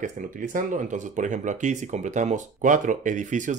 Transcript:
Que estén utilizando. Entonces, por ejemplo, aquí si completamos 4 edificios.